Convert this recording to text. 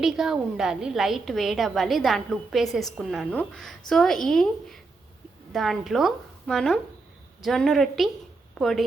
వేడిగా ఉండాలి, లైట్ వేడి అవ్వాలి. దాంట్లో ఉప్పు వేసేసుకున్నాను. సో ఈ దాంట్లో మనం జొన్న రొట్టి పొడి.